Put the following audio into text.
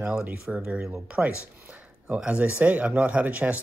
For a very low price. So as I say, I've not had a chance